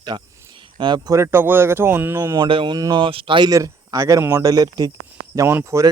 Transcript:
ফোরের টপগুলো দেখেছো অন্য মডেল, অন্য স্টাইলের, আগের মডেলের ঠিক যেমন ফোরের।